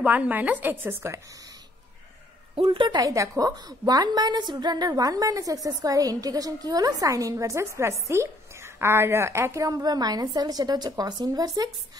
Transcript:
One minus x square. উল্টোটাই দেখো, one minus root under one minus x স্কোয়ারের integration কি হলো? Sine inverse x plus c। আর একই রকমভাবে মাইনাস থাকলে সেটা হচ্ছে cos inverse x.